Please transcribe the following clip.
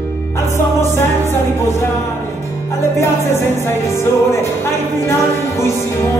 Al sonno senza riposare, alle piazze senza il sole, ai finali in cui si muore.